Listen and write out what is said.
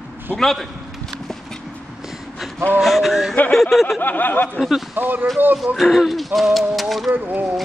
Pugnate!